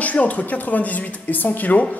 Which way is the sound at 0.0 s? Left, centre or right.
Left.